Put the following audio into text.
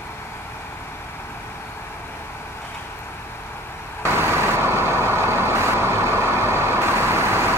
(no speech)